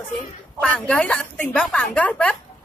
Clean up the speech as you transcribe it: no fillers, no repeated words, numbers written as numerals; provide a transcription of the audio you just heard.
Sih. Panggah tak timbang panggah, Beb.